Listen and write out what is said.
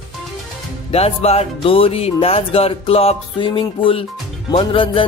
Dance bar, दोहोरी, नाचघर, club, swimming pool, मनोरञ्जन।